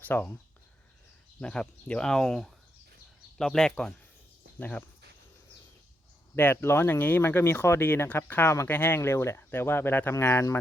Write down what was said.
2นะครับ เดี๋ยวเอา รอบแรกก่อน นะครับ แดดร้อนอย่างนี้มันก็มีข้อดีนะครับ ข้าวมันก็แห้งเร็วแหละ แต่ว่าเวลาทำงานมัน